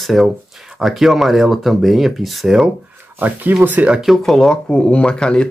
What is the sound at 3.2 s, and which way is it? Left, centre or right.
Speech, right.